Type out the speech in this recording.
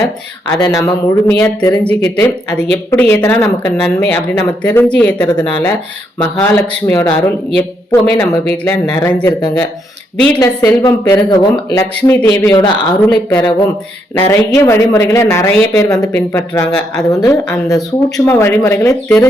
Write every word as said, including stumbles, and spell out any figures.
அதை நம்ம முழுமையாக தெரிஞ்சுக்கிட்டு அது எப்படி ஏற்றினா நமக்கு நன்மை அப்படின்னு நம்ம தெரிஞ்சு ஏற்றுறதுனால மகாலட்சுமியோட அருள் எப்போவுமே நம்ம வீட்டில் நிறைஞ்சிருக்குங்க. வீட்டில் செல்வம் பெருகவும் லக்ஷ்மி தேவியோட அருளை பெறவும் நிறைய வழிமுறைகளை நிறைய பேர் வந்து பின்பற்றுறாங்க. அது வந்து அந்த சூட்சும வழிமுறைகளை தெரிஞ்சு.